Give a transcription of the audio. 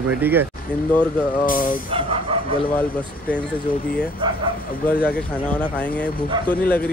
में, ठीक है। इंदौर गलवाल बस स्टैंड से जो भी है। अब घर जाके खाना वाना खाएंगे। भूख तो नहीं लग रही।